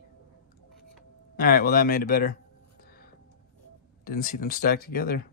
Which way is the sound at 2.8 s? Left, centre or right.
Centre.